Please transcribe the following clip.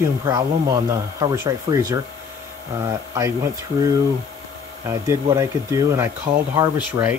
Problem on the Harvest Right freezer. I went through, did what I could do, and I called Harvest Right.